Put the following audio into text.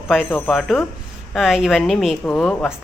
రూపాయితో పాటు ఇవన్నీ మీకు వస్తాయి.